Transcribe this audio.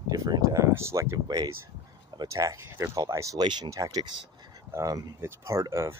Different selective ways of attack. They're called isolation tactics. It's part of